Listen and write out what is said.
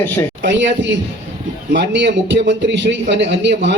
છે. અહીંયાથી માનનીય મુખ્યમંત્રી શ્રી અને અન્ય મહાન.